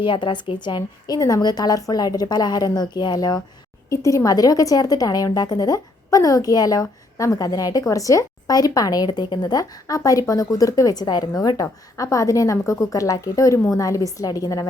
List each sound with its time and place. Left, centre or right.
0.0 s a woman's voice: left
3.8 s a woman's voice: left
11.0 s a woman's voice: left